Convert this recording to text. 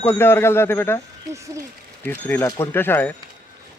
कोणत्या वर्गाला जाते बेटा? तिसरी. तिसरीला. कोणत्या शाळेत?